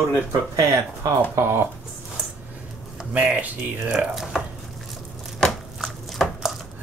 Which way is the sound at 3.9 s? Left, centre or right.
Centre.